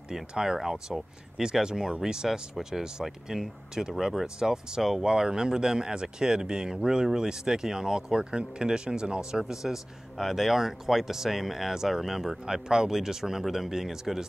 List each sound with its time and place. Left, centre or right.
0.3 s speech: centre